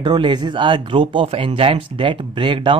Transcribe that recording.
Hydrolases are group of enzymes that break down